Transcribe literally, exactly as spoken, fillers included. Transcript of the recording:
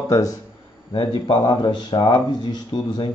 Né, de palavras-chave de estudos em